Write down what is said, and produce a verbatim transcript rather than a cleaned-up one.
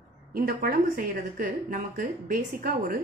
இந்த குழம்பு செய்யறதுக்கு நமக்கு பேசிக்காக ஒரு